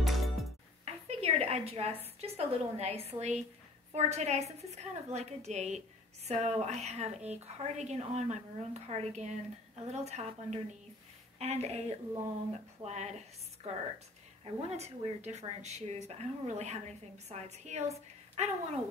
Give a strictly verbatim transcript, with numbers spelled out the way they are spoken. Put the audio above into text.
I figured I'd dress just a little nicely for today since it's kind of like a date. So I have a cardigan on, my maroon cardigan, a little top underneath, and a long plaid skirt. I wanted to wear different shoes, but I don't really have anything besides heels. I don't want to